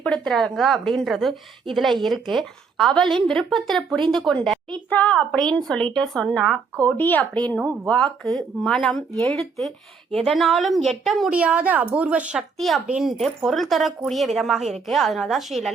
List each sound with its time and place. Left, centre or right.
0.0 s a woman's voice: centre
4.9 s a woman's voice: left
6.8 s speech: left
7.3 s a woman's voice: centre
11.3 s a woman's voice: centre
12.5 s a woman's voice: centre